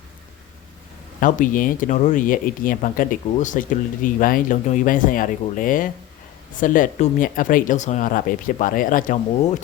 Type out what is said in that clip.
နောက်ပြီးရင်ကျွန်တော်တို့ရဲ့ ATM ဘဏ်ကတ်တွေကို security ပိုင်းလုံခြုံရေးပိုင်းဆိုင်ရာတွေကိုလည်းဆက်လက်တိုးမြင့် upgrade လုပ်ဆောင်ရတာပဲဖြစ်ပါတယ်။အဲဒါကြောင့်မို့။